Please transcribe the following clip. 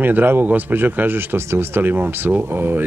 Mi je drago, gospođo, kaže, što ste ustali mom psu.